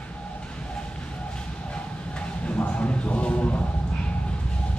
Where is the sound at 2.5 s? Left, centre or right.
Left.